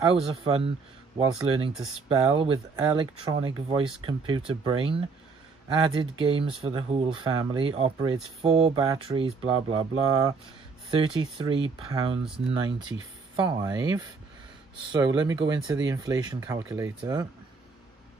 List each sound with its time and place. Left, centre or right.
0.1 s speech: centre